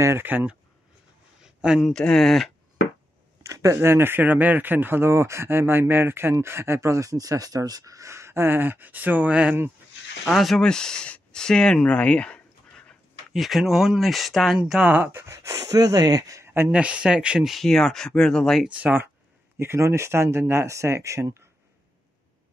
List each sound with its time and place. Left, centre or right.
0.0 s speech: right
1.4 s a sound: centre
1.9 s speech: centre
3.4 s speech: right; by 9.6 s centre
10.2 s speech: centre
13.3 s speech: centre
14.9 s speech: right
15.2 s speech: right
16.4 s a sound: right
16.7 s speech: centre
18.7 s speech: centre
19.6 s speech: right